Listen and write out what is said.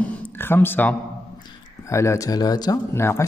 5 على 3 ناقص.